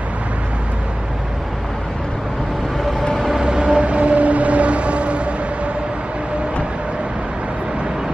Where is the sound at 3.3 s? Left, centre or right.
Right.